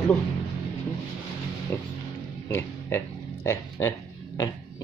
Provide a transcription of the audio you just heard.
Lu.